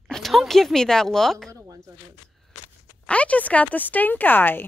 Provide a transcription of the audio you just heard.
Don't give me that look. The little ones are his. I just got the stink eye.